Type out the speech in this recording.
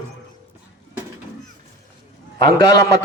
Ankalamma.